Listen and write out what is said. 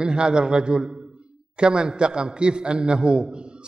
من هذا الرجل، كما انتقم، كيف أنه.